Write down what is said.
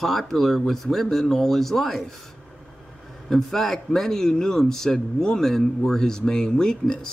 Popular with women all his life. In fact, many who knew him said women were his main weakness.